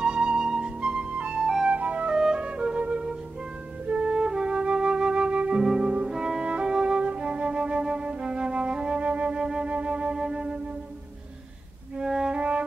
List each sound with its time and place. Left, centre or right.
0.0 s flute: centre
2.1 s music: centre
3.8 s flute: centre
5.6 s music: centre
12.0 s music: centre
12.4 s music: right